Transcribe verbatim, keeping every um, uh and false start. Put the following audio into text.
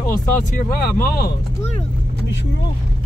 استاد چی را ما؟ برو. نشونو.